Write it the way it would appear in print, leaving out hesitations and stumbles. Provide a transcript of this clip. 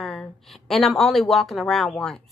And I'm only walking around once.